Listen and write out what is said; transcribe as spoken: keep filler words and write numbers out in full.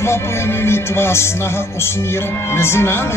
Překvapuje mi tvá snaha o smír mezi námi.